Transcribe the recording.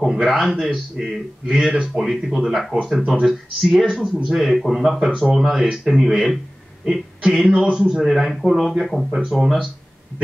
Con grandes líderes políticos de la costa. Entonces, si eso sucede con una persona de este nivel, ¿qué no sucederá en Colombia con personas